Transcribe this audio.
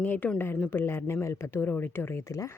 അരങ്ങേറ്റം ഉണ്ടായിരുന്നു പിള്ളേരുടെ മേൽപ്പത്തൂർ ഓഡിറ്റോറിയത്തിൽ.